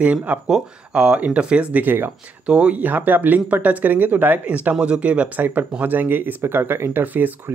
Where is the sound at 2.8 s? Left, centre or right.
Right.